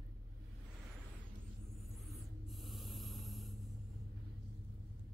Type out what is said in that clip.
(no speech)